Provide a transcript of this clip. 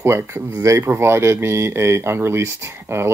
Quick. They provided me a unreleased